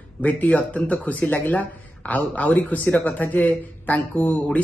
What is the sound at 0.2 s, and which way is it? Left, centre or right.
Speech, left.